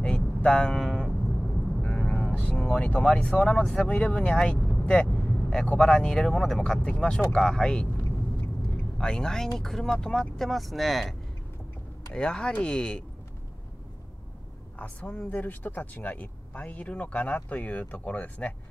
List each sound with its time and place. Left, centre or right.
0.0 s vehicle: centre
1.8 s music: centre
2.6 s speech: centre
4.6 s vehicle: centre
5.7 s speech: centre
8.6 s vehicle: centre
9.6 s speech: centre
12.1 s speech: centre
14.8 s speech: centre